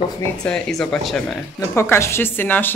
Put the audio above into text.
Kownicę i zobaczymy. No pokaż wszyscy nasze.